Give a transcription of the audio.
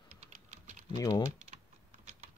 New.